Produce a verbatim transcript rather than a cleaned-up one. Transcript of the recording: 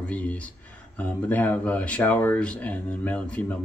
Vs. Um, but they have uh, showers and then male and female.